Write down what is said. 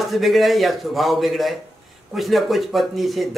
बिगड़े या स्वभाव बिगड़े, कुछ न कुछ पत्नी से।